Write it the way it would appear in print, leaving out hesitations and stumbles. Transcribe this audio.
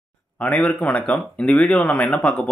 அனைவருக்கும் வணக்கம். இந்த வீடியோவில் நம்ம என்ன பார்க்க